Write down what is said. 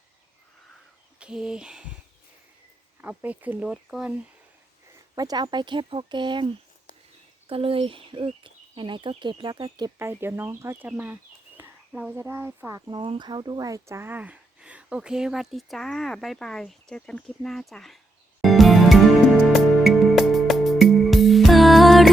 โอเค เอาไปขึ้นรถก่อน ว่าจะเอาไปแค่พอแกง ก็เลยเออไหนๆก็เก็บแล้วก็เก็บไป เดี๋ยวน้องเขาจะมา เราจะได้ฝากน้องเขาด้วยจ้า โอเคหวัดดีจ้า บ๊ายบาย เจอกันคลิปหน้าจ้า ฟ้า